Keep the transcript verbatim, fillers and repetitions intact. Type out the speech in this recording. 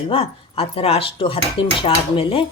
ಅಲ್ವಾ, ಆ ಥರ ಅಷ್ಟು ಹತ್ತು ನಿಮಿಷ ಆದಮೇಲೆ.